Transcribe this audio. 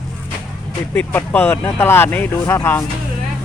ปิดปิดเปิดเปิดนะตลาดนี้ดูท่าทาง